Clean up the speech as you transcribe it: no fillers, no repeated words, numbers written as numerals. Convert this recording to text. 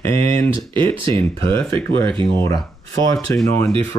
And it's in perfect working order. 529 diff.